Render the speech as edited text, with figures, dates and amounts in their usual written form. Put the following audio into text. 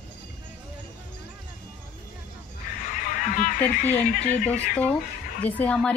भीतर की एंट्री दोस्तों, जैसे हमारी।